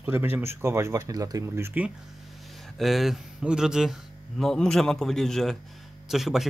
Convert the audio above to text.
Które będziemy szykować właśnie dla tej modliszki. Moi drodzy, no muszę wam powiedzieć, że coś chyba się